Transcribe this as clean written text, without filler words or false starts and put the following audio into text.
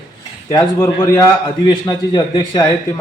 त्याचबरोबर या अधिवेशनाचे जे अध्यक्ष आहेत ते.